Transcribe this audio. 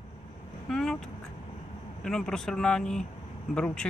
No tak jenom pro srovnání brouček.